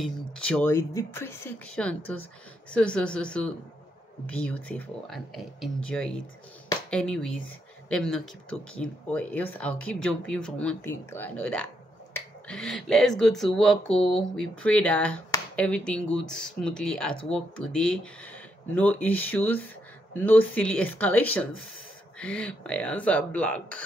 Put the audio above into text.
Enjoyed the presection. It was so, so, so, so beautiful and I enjoy it. Anyways, let me not keep talking or else I'll keep jumping from one thing to another. Let's go to work. Oh, we pray that everything goes smoothly at work today. No issues, no silly escalations. My hands are black.